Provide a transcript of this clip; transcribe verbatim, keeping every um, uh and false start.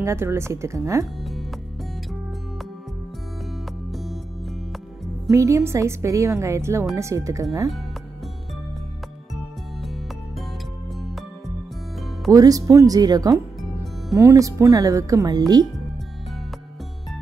தேங்காய் துருவலை சேர்த்துக்கோங்க. Medium size பெரிய வெங்காயத்தில் ஒன்று சேர்த்துக்கோங்க. ஒரு ஸ்பூன் ஜீரகம், மூணு ஸ்பூன் அளவுக்கு மல்லி.